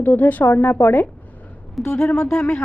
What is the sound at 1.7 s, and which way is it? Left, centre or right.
Speech, centre.